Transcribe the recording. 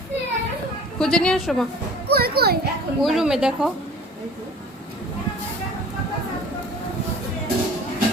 খুঁজে নিয়ে আসো মা। কই কই? ওই রুমে দেখো।